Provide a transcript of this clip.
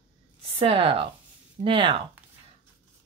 So now